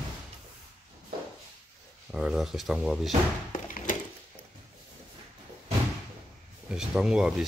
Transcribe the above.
La verdad es que están guapísimas. Están guapísimas.